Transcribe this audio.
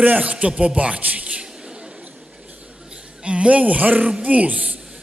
Хто побачить. Мов гарбуз.